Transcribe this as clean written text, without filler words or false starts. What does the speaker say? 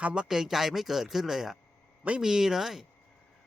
คำว่าเกรงใจไม่เกิดขึ้นเลยอ่ะ ไม่มีเลย